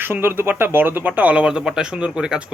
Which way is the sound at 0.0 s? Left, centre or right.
Right.